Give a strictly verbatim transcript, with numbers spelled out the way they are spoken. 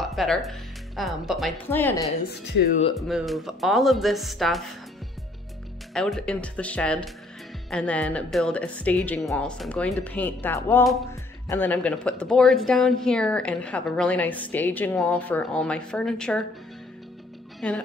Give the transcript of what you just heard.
Better. Um, but my plan is to move all of this stuff out into the shed and then build a staging wall. So I'm going to paint that wall, and then I'm gonna put the boards down here and have a really nice staging wall for all my furniture. And